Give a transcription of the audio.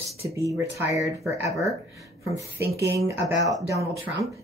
To be retired forever from thinking about Donald Trump.